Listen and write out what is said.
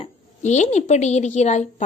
ஏன் இப்படி இருக்கிறாய்?